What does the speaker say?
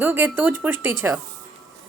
કે તું જ પુષ્ટિ છે.